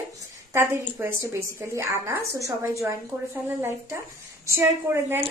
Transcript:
তাদের রিকোয়েস্টে বেসিক্যালি আনা। সো সবাই জয়েন করে ফেলেন, লাইভটা শেয়ার করে দেন।